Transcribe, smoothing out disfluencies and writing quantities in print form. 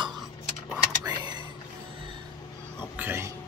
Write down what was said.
Oh man. Okay.